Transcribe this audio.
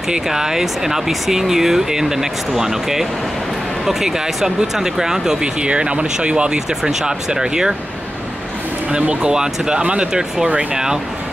Okay guys, and I'll be seeing you in the next one, okay? Okay guys, so I'm boots on the ground over here, and I want to show you all these different shops that are here. And then we'll go on to the, I'm on the third floor right now.